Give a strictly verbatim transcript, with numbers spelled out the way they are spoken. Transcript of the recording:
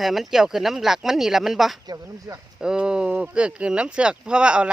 ให้มันเกี่ยวขึ้นน้ำหลักมันนี่ละมันบ่ เกี่ยวกับน้ำเสือก โอ้เกือขึ้นน้ำเสือกเพราะว่าเอา